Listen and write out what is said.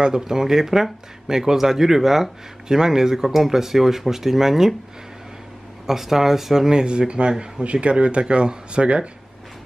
Feldobtam a gépre, méghozzá gyűrűvel, úgyhogy megnézzük, a kompresszió is most így mennyi. Aztán először nézzük meg, hogy sikerültek a szögek.